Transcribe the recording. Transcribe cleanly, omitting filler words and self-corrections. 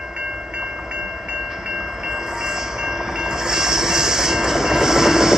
(no speech)